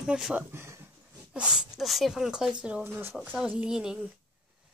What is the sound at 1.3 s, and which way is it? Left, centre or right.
A woman's voice, centre.